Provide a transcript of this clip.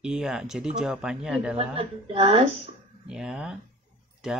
Iya, jadi jawabannya adalah Does. Ya.